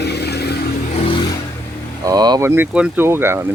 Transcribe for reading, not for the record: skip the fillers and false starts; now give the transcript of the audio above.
อ๋อ มันมีคนจูกะ